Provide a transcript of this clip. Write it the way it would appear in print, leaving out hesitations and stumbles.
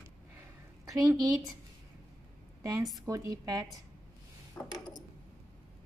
Clean it, then scoot it back.